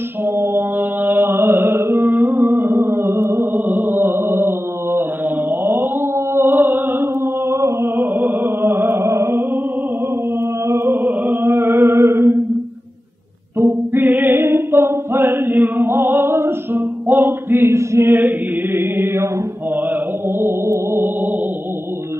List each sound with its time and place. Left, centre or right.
0.2 s mantra: right
10.7 s chant: right
13.6 s music: right
20.3 s music: right